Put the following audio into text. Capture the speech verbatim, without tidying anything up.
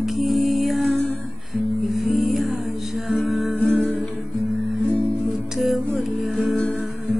Guia e viajar no teu olhar.